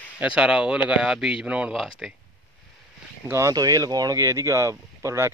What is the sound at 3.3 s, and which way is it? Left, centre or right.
Speech, right.